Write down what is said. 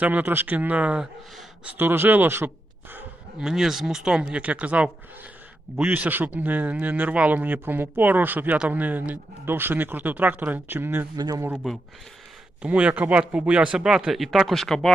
Це мене трошки насторожило, щоб мені з мостом, як я казав, боюся, щоб не рвало мені промопору, щоб я там не довше не крутив трактора, чим не на ньому робив. Тому я кабат побоявся брати, і також кабат.